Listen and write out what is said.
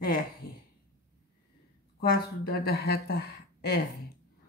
R. 4 da reta R.